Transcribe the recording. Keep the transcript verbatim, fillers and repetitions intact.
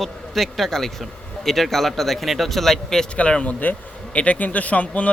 প্রত্যেকটা কালেকশন। এটার কালারটা দেখেন, এটা হচ্ছে লাইট পেস্ট কালারের মধ্যে। এটা কিন্তু সম্পূর্ণ।